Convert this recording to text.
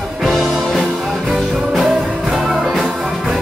אני שומע.